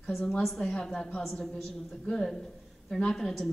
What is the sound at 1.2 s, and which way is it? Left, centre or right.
Speech, centre.